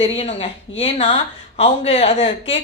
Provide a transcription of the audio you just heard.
தெரியணுங்க. ஏன்னா அவங்க அதை.